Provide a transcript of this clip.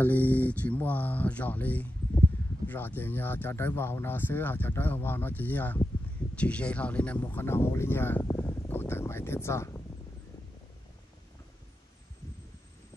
Li chỉ mua rõ li rõ chỉ nhà cho tới vào nó xứ họ cho tới vào nó chỉ dây họ lên một con nó li nhà cậu tự máy thiết ra.